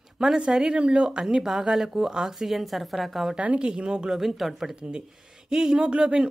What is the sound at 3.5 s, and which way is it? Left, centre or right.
Speech, right.